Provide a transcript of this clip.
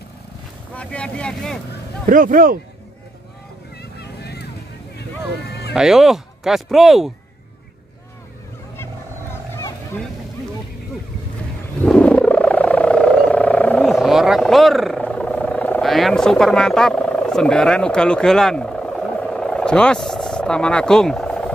Bro, bro. Ayo, gas bro. Horeg lur. Pengen super mantap, sendaran ugal-ugalan. Jos Taman Agung.